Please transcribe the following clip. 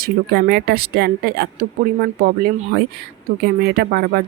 ক্যামেরাটা স্ট্যান্ডটা এত পরিমাণ প্রবলেম হয়, তো ক্যামেরাটা বারবার।